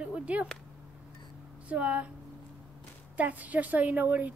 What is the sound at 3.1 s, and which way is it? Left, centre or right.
A woman's voice, centre.